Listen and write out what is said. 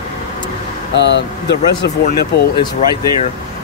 The reservoir nipple is right there.